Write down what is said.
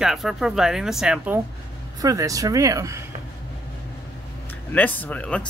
Scott for providing the sample for this review. And this is what it looks